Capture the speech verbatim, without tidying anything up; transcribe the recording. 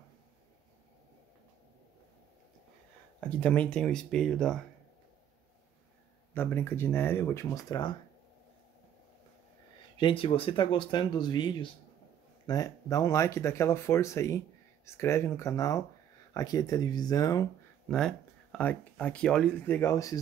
Aqui também tem o espelho da, da Branca de Neve, eu vou te mostrar. Gente, se você tá gostando dos vídeos, né, dá um like, dá aquela força aí, inscreve no canal. Aqui é televisão, né? Aqui, olha que legal esses